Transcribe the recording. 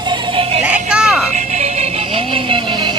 และก็ นี่